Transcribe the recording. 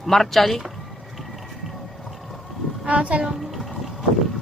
Marcha di. Ah, sa.